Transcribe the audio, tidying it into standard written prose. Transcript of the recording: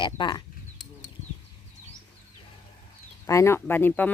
ดป้า ไปเนาะบัดนี้ประ